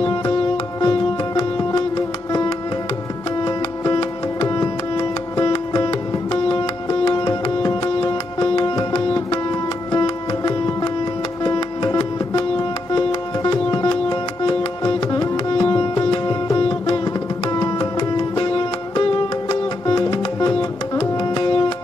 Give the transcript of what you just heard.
(no speech)